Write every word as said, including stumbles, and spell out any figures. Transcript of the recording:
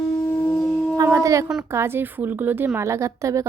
আমাদের এখন কাজ এই ফুলগুলো দিয়ে মালা গাঁথতে হবে।